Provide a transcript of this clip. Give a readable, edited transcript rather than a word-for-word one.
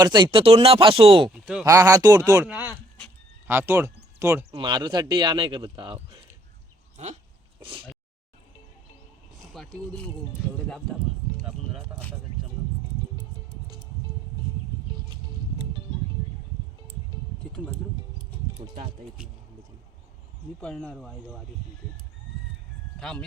वरचा इथं तोड ना फासो. हा हा, तोड तोड, हा तोड तोड. मारूसाठी या नाही करत आहो. तू पाठी ओढू नको, एवढे दाब दाब. दाबून राहता असा. तिथून बाजू. होता आता इथनं. मी पळणार आहे आधी सांगतो. थांब.